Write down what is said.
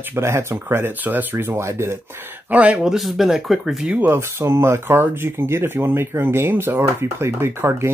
But I had some credit, so that's the reason why I did it. All right, well, this has been a quick review of some cards you can get if you want to make your own games, or if you play big card games.